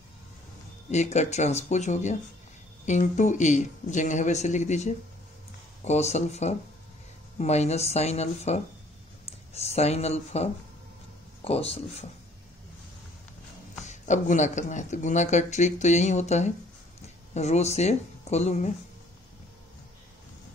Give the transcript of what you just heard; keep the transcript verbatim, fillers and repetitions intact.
ए का ट्रांसपोज हो गया, इंटू ए जगह है वैसे लिख दीजिए, cos alpha minus sine alpha sine alpha cos alpha. अब गुना करना है तो गुना का ट्रिक तो यही होता है, रो से कॉलम में।